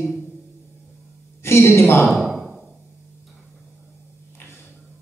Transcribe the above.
Hii ni mambo.